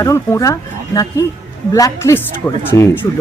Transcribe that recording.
কারণ ওরা নাকি ব্ল্যাকলিস্ট করেছে কিছু।